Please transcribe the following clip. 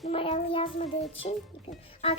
Numaralı yazmadığı için yapıyorum.